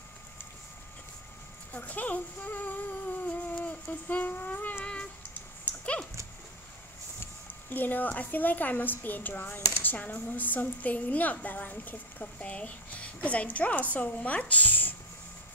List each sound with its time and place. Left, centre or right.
1.7 s speech: left
3.3 s humming: centre
3.8 s speech: left
5.7 s dog: centre
7.2 s speech: left